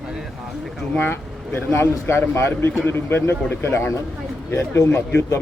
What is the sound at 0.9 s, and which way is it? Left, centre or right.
A man's voice, left.